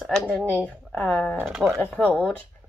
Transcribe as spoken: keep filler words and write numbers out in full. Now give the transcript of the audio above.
Underneath uh, what they're called.